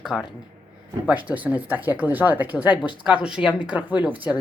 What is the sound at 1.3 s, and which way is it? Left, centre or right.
A woman's voice, centre.